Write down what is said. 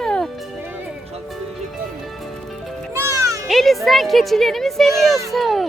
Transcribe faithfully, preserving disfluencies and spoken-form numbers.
Elis, sen keçileri mi seviyorsun?